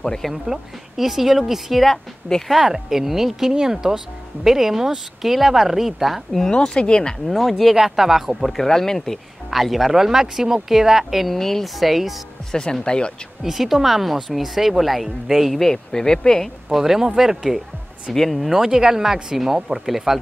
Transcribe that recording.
Por ejemplo, y si yo lo quisiera dejar en 1500, veremos que la barrita no se llena, no llega hasta abajo, porque realmente al llevarlo al máximo queda en 1668. Y si tomamos mi Sableye de IV PvP, podremos ver que si bien no llega al máximo, porque le falta